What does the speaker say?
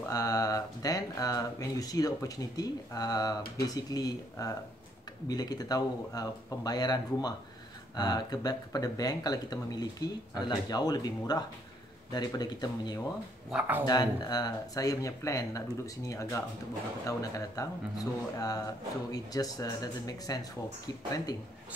Then when you see the opportunity, basically bila kita tahu pembayaran rumah kepada bank kalau kita memiliki adalah jauh lebih murah daripada kita menyewa. Dan saya punya plan nak duduk sini agak untuk beberapa tahun akan datang. So it just doesn't make sense for keep renting.